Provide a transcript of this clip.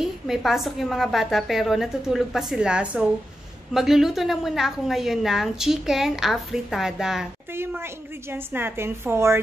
May pasok yung mga bata pero natutulog pa sila. So, magluluto na muna ako ngayon ng chicken afritada. Ito yung mga ingredients natin for